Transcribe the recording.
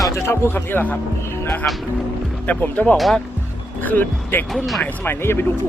เราจะชอบพูดคำนี้แหละครับนะครับ แต่ผมจะบอกว่า คือเด็กรุ่นใหม่สมัยนี้อย่าไปดูถูก